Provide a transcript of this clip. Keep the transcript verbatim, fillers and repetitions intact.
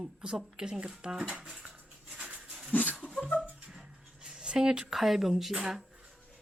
무섭게 생겼다. 생일 축하해, 명지야.